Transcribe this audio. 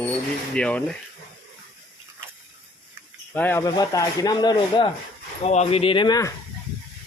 เดียวนะ ไปเอาไปพ่อตากินน้ำเด้อลูกเด้อเอาออกดีๆได้ไหม